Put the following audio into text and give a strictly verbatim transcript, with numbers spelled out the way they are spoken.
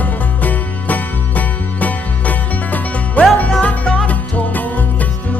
Well, I got told.